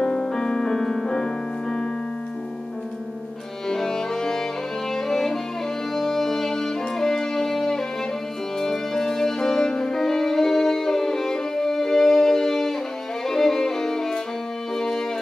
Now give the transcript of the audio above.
(no speech)